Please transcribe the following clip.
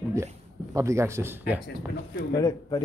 Yeah, public access. Yeah. Access, but not filming. But